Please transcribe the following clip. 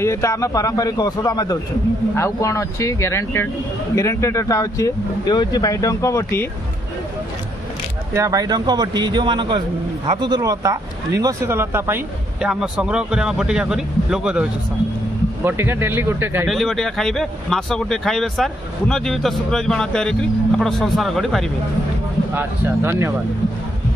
ଏଇଟା ଆମେ ପାରମ୍ପରିକ ଔଷଧ ଆମେ ଦେଉଛୁ। ଆଉ କ'ଣ ଅଛି ଗ୍ୟାରେଣ୍ଟେଡ୍? ଗ୍ୟାରେଣ୍ଟେଡ୍ ଏଟା ଅଛି, ଏ ହେଉଛି ବାଇଡଙ୍କ ବଟି। ଏହା ବାଇଡଙ୍କ ବଟି ଯେଉଁମାନଙ୍କ ଧାତୁ ଦୁର୍ବଳତା, ଲିଙ୍ଗ ଶୀତଳତା ପାଇଁ ଏହା ଆମେ ସଂଗ୍ରହ କରି ଆମେ ବଟିକା କରି ଲୋକ ଦେଉଛୁ ସାର୍। ବଟିକା ଡେଲି ଗୋଟେ ଖାଇବେ? ଡେଲି ବଟିକା ଖାଇବେ, ମାସ ଗୋଟେ ଖାଇବେ ସାର୍। ପୁନର୍ଜୀବିତ ଶୁକ୍ର ଜୀବାଣୁ ତିଆରି କରି ଆପଣ ସଂସାର ଗଢ଼ି ପାରିବେ। ଆଚ୍ଛା, ଧନ୍ୟବାଦ।